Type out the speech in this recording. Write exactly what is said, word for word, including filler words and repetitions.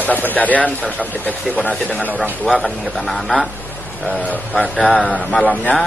Saat pencarian, terekam deteksi koordinasi dengan orang tua akan mengingat anak-anak eh, pada malamnya.